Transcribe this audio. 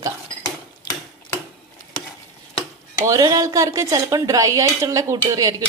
ഓരോരോ ആൾക്കാർക്ക് ചിലപ്പം ഡ്രൈ ആയിട്ടുള്ള കൂട്ടുകറി ആയിരിക്കും.